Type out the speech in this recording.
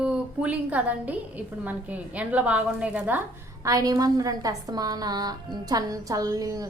Cooling కదండి, ఇప్పుడు మనకి ఎండలు బాగున్నాయి కదా. ఆయన ఏమంటున్నారంటే అస్తమాన చల్లి.